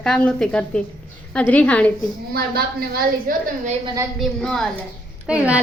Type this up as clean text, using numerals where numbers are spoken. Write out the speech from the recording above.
કામ નહોતી કરતી, આજ રિહાણી હતી. હું મારા બાપને વાલી છો, તમે ભાઈમાં નાખી એમ ન હાલે. કઈ.